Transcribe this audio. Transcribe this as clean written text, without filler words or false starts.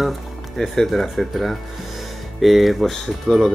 Etcétera, etcétera. Pues todo lo que